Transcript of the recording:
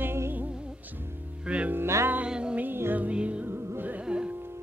Things remind me of you.